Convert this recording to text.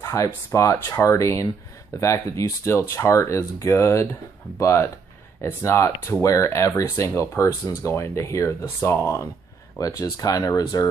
Typespot charting. The fact that you still chart is good, but it's not to where every single person's going to hear the song, which is kind of